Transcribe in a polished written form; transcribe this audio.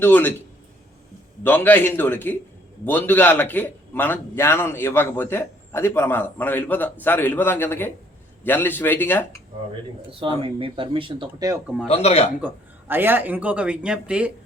హిందువులకి, దొంగ హిందువులకి, బొందుగాళ్ళకి మనం జ్ఞానం ఇవ్వకపోతే అది ప్రమాదం. మనం వెళ్ళిపోదాం సార్, వెళ్ళిపోదాం కిందకి. జర్నలిస్ట్ వెయిటింగా? స్వామి, మీ పర్మిషన్ ఒకటే ఒక్క మాట. తొందరగా. ఇంకో అయ్యా, ఇంకొక విజ్ఞప్తి.